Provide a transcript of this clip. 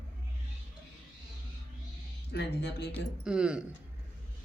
నాది ఇదే ప్లేట్.